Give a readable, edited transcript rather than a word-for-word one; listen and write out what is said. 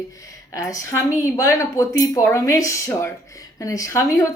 স্বামী বলে না পতি পরমেশ্বর, মানে স্বামী।